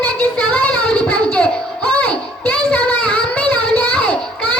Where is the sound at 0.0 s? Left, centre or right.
Centre.